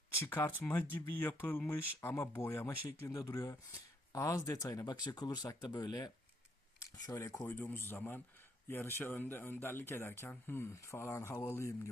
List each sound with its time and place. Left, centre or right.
0.2 s speech: left
3.1 s speech: left
4.9 s speech: left
5.6 s speech: left
6.7 s speech: left
7.3 s speech: left